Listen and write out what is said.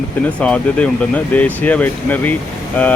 സാധ്യതയുണ്ടെന്ന് ദേശീയ വെറ്റിനറി